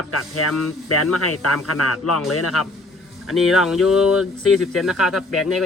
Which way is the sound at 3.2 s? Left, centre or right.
Centre.